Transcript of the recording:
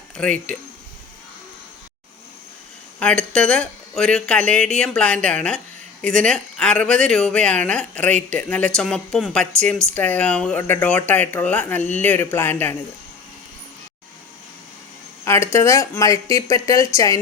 Rate. അടുത്തത് ഒരു caladium പ്ലാന്റാണ്. ഇതിന് 60 രൂപയാണ് റേറ്റ്. നല്ല ചുമപ്പും പച്ചയും ഡോട്ടായിട്ടുള്ള നല്ലൊരു പ്ലാന്റാണിത്. അടുത്തത് മൾട്ടി പെറ്റൽ.